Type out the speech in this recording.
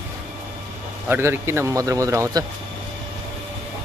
हट गरी किन मधुरो मधुरो आउँछ?